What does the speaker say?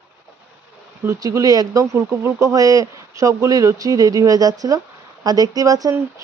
লুচিগুলি একদম ফুলকো ফুলকো হয়ে সবগুলি লুচি রেডি হয়ে যাচ্ছিলো। আর দেখতেই পাচ্ছেন।